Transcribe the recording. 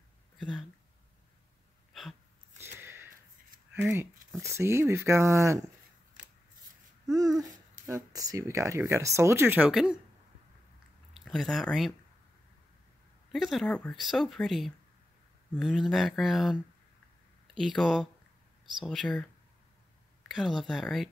Look at that. Huh. All right, let's see. We've got, let's see what we got here. We got a soldier token. Look at that, right? Look at that artwork. So pretty. Moon in the background. Eagle. Soldier. Gotta love that, right?